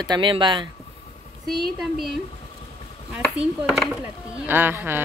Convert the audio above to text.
También va. Sí, también. A 5 dan el platillo. Ajá.